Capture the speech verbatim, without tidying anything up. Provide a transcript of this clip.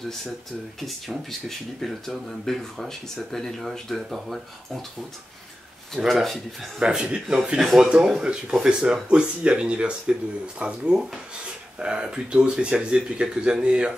De cette question, puisque Philippe est l'auteur d'un bel ouvrage qui s'appelle Éloge de la parole, entre autres. Voilà. Philippe. Ben, Philippe, donc Philippe Breton, je suis professeur aussi à l'université de Strasbourg, euh, plutôt spécialisé depuis quelques années.